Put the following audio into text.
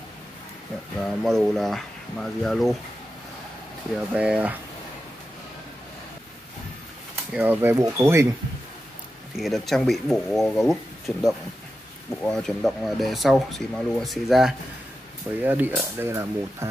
Và model là Maggiolo. Thì về bộ cấu hình thì được trang bị bộ group chuyển động, bộ chuyển động đề sau Shimano Caesar với đĩa đây là 1 2.